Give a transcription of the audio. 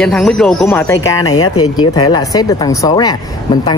Trên thân micro của MTK này á, thì anh chị có thể là set được tần số nè, mình tăng.